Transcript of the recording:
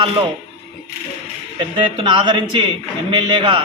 పెద్ద ఎత్తున ఆదరించి ఎమ్మెల్యేగా.